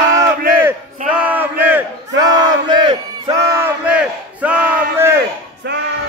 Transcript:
Sable, sable, sable, sable, sable, sable.